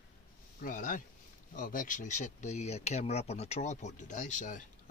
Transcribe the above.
Righto, I've actually set the camera up on a tripod today, so